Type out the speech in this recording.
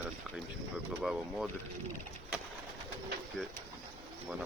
Teraz trochę im się wykluwało młodych. Bo na